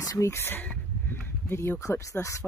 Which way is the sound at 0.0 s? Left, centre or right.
Left.